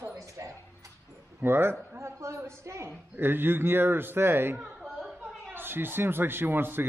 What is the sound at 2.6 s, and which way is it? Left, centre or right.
Speech, right.